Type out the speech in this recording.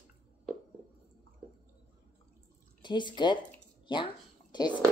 Tastes good? Yeah, tastes good.